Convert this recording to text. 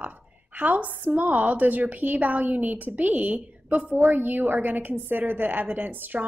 How small does your p-value need to be before you are going to consider the evidence strong?